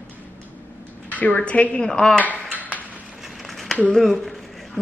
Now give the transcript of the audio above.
You were taking off the loop.